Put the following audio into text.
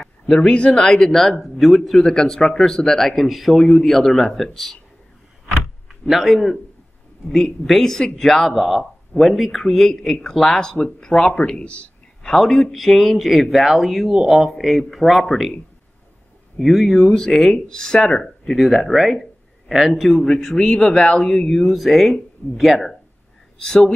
The reason I did not do it through the constructor so that I can show you the other methods. Now in the basic Java, when we create a class with properties, how do you change a value of a property? You use a setter to do that, right? And to retrieve a value, use a getter. So